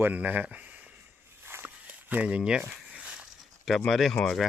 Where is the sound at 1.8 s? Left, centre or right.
Right.